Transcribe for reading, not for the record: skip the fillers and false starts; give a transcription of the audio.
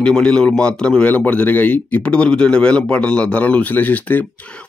మండీలలో మాత్రమే వేలంపాట జరిగాయి. ఇప్పటి వరకు జరిగిన వేలంపాటల ధరలు విశ్లేషిస్తే.